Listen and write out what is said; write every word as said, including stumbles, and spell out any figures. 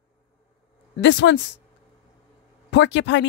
This one's Porcupine.